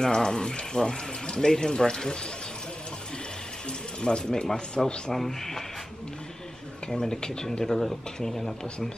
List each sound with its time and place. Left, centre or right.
0.0 s speech: centre
4.0 s speech: centre
5.1 s speech: centre
6.9 s speech: centre